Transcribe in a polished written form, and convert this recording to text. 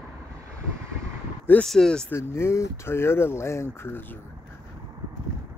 This is the new Toyota Land Cruiser.